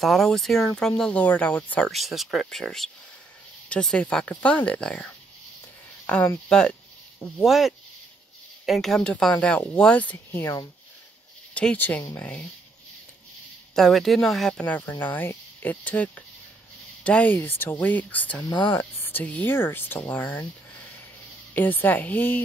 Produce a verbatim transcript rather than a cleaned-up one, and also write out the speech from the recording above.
Thought I was hearing from the Lord, I would search the scriptures to see if I could find it there. Um, but what, and come to find out, was Him teaching me, though it did not happen overnight. It took days to weeks to months to years to learn, is that He